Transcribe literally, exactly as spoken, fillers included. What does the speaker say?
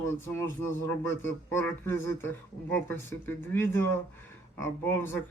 Це можна зробити по реквізитах в описі під відео або в